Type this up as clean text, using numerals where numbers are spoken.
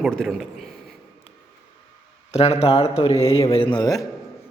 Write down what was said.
കൊടുത്തിട്ടുണ്ട്. ഇത്രയാണ് താഴത്തെ ഒരു ഏരിയ വരുന്നത്.